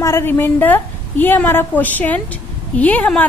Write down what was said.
हमारा रिमाइंडर, ये हमारा क्वोशेंट, ये हमारा।